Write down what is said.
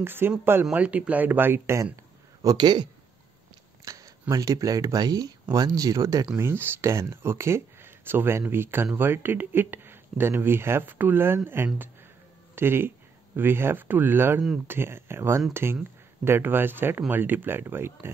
Simple, multiplied by 10. Okay, multiplied by 1 0, that means 10. Okay, so when we converted it, then we have to learn, and 3, we have to learn one thing, that was that multiplied by 10.